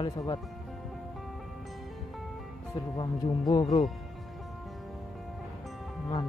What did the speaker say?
Sobat. Seluang jumbo bro.